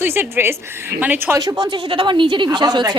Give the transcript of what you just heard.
সুইসের dress মানে 650, এটা তো আমার নিজেরই বিশ্বাস হচ্ছে।